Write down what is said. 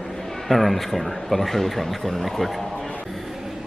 Not around this corner, but I'll show you what's around this corner real quick.